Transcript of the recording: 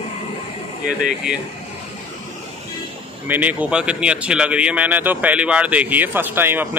ये देखिए mini Cooper कितनी अच्छी लग रही है, मैंने तो पहली बार देखी है, फर्स्ट टाइम अपने।